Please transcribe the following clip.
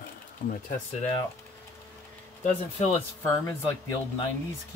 I'm going to test it out. Doesn't feel as firm as like the old 90s.